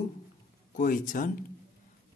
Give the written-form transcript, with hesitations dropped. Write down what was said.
Question.